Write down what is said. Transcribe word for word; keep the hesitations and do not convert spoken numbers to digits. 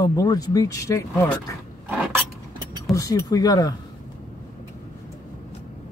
Bullards Beach State Park. We'll see if we got a